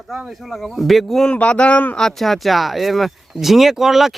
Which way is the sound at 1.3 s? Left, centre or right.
Left.